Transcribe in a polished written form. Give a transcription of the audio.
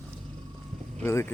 Великий.